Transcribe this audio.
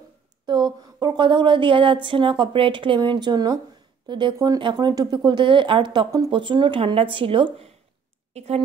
তো ওর কথাগুলো দেওয়া যাচ্ছে না কপিরাইট ক্লেমের জন্য। তো দেখুন এখন টুপি খুলতে যায়, আর তখন প্রচণ্ড ঠান্ডা ছিল এখানে।